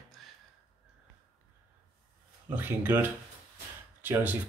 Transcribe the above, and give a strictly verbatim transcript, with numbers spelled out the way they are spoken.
Looking good. Joseph.